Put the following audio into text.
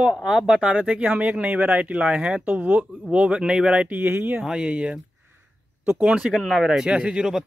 तो आप बता रहे थे कि हम एक नई वैरायटी लाए हैं, तो वो नई वैरायटी यही है? हाँ यही है। तो कौन सी गन्ना वैरायटी? 86032।